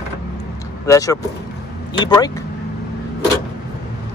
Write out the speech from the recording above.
That's your e-brake.